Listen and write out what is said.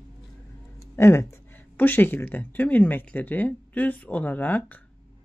Evet, bu şekilde tüm ilmekleri düz olarak.